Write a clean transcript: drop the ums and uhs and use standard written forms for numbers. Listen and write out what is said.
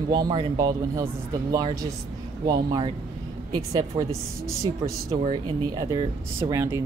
Walmart in Baldwin Hills is the largest Walmart, except for the superstore in the other surrounding.